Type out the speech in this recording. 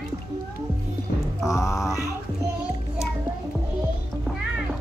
Ah.